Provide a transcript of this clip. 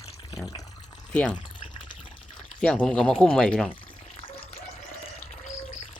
ครับ เฟี้ยงผมก็มาคุ้มไว้พี่น้อง